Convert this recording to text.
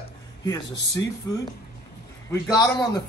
He is a seafood. We got him on the